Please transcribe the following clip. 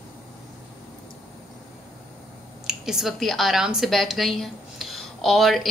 इस वक्त ये आराम से बैठ गई हैं और।